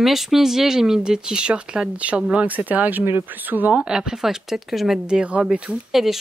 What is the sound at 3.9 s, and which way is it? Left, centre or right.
Speech, centre.